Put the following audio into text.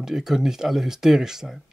Und ihr könnt nicht alle hysterisch sein.